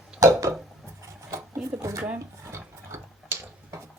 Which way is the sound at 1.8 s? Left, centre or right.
Right.